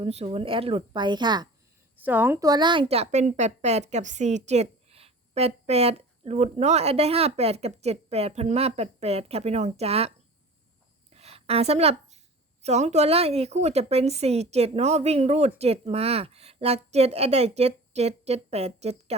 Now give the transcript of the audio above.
00 แอดหลุดไปค่ะ 2 ตัวล่างจะเป็น 88 กับ 47 88 หลุดเนาะแอดได้ 58 กับ 78 พันมา 88 ค่ะพี่น้องจ้าสำหรับ 2 ตัวล่างอีกคู่จะเป็น 47 เนาะวิ่งรูด 7 มา หลัก 7 แอดได้ 7 7 7 8 7